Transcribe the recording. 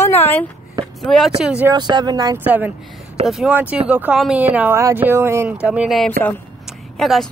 9-302-0797. So if you want to, go call me and I'll add you and tell me your name. So, yeah, guys.